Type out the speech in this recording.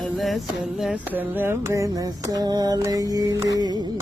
சல சலவென சாலையிலே.